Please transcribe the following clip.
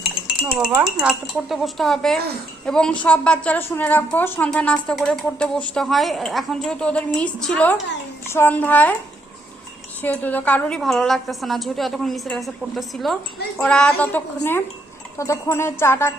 No বাবা, রাত্রে পড়তে বসতে হবে। এবং সব বাচ্চারা শুনে রাখো, সন্ধ্যায় নাস্তা করে পড়তে বসতে হয়। এখন যেহেতু ওদের মিস ছিল সন্ধ্যায়, সেহেতু তো কারোরই ভালো লাগতেছে না, যেহেতু এতক্ষণ মিসের কাছে পড়তেছিল ওরা, ততক্ষণে ততক্ষণে চাটা।